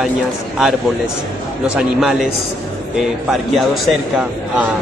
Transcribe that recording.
Árboles, los animales parqueados cerca a